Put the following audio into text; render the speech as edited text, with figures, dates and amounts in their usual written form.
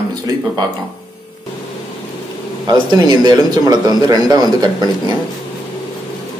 அப்படின்னு சொல்லி இப்போ பார்க்கலாம். ஃபஸ்ட்டு நீங்கள் இந்த எலுமிச்சம்பழத்தை வந்து ரெண்டாக வந்து கட் பண்ணிக்கோங்க.